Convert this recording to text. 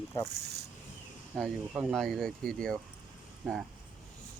ครับ อยู่ข้างในเลยทีเดียว นะ